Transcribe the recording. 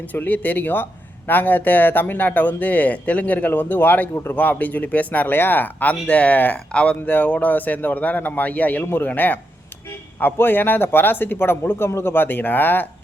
சொல்லி தெரியும். நாங்கள் தமிழ்நாட்டை வந்து தெலுங்கர்கள் வந்து வாடகைக்கு விட்ருக்கோம் அப்படின்னு சொல்லி பேசினார் இல்லையா? அந்த ஓட சேர்ந்தவர் தானே நம்ம ஐயா எல்முருகனே. அப்போது ஏன்னா இந்த பராசக்தி படம் முழுக்க முழுக்க பார்த்தீங்கன்னா